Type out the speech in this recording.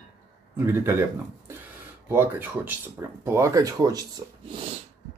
Великолепно. Плакать хочется, прям плакать хочется.